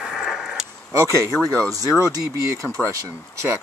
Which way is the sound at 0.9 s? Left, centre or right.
Right.